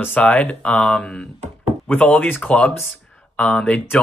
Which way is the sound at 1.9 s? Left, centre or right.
Left.